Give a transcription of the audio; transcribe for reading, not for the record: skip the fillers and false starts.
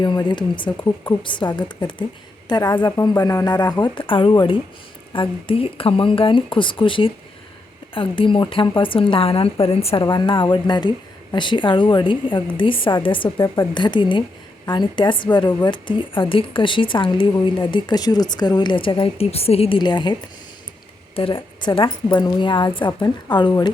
व्हिडिओमध्ये तुमचं खूप खूप स्वागत करते. तर आज आपण बनवणार आहोत अळूवडी. अगदी खमंग आणि खुसखुशीत, अगदी मोठ्यांपासून लहानांपर्यंत सर्वांना आवडणारी अशी अळूवडी अगदी साध्या सोप्या पद्धतीने आणि त्याचबरोबर ती अधिक कशी चांगली होईल, अधिक कशी रुचकर होईल याच्या काही टिप्सही दिल्या आहेत. तर चला बनवूया आज आपण अळूवडी.